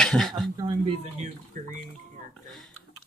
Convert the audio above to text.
I'm going to be the new green character.